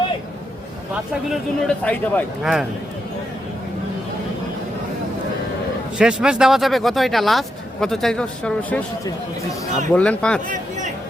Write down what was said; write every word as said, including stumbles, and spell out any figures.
বাচ্চাগুলোর জন্য এটা চাহিদা ভাই। হ্যাঁ, শেষ ম্যাচ দেওয়া যাবে কত? এটা লাস্ট কত চাইলো সর্বশেষ? আর বললেন পাঁচ।